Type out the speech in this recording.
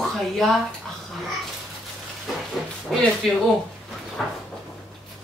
חיה אחת. הנה תראו.